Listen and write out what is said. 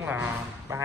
Là.